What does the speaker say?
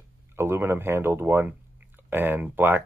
aluminum handled one and black.